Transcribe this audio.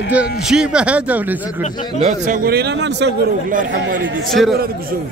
نجيبه هذا ولا تقول؟ لا تصورينا ما نصوروك، الله يرحم والديك. سير. هذوك الجوج.